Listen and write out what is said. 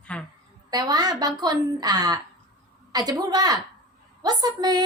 ค่ะ แต่ว่าบางคนอาจจะพูดว่า What's up, man?